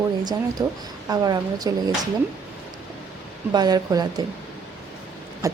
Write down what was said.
করে জানো তো আবার আমরা চলে গেছিলাম বাজার খোলাতে। আর।